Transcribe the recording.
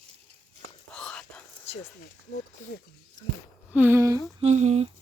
Багато. Чесно, ну от клубні. Угу.